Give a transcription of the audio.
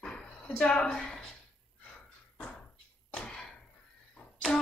Good job.